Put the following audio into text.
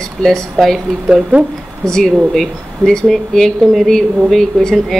plus 5 equal to 0 हो गई, जिसमें एक तो मेरी हो गई इक्वेशन।